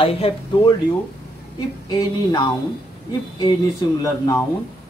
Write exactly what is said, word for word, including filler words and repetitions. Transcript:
I have told you, if any noun, if any singular noun.